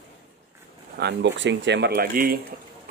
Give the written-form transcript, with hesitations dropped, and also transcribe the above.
Unboxing chamber lagi.